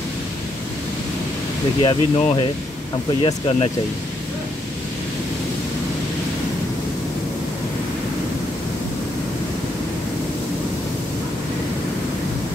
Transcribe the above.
देखिए अभी नो है, हमको यस करना चाहिए।